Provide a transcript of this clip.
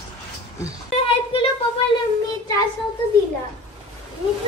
Help केलं पप्पाला, मी त्रास नव्हता दिला. मी.